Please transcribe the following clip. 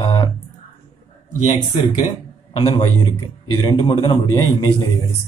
X இருக்கு and then Y இருக்கு. இது ரெண்டு மட்டும் தான் நம்மளுடைய இமேஜினரி வேல்யூஸ்.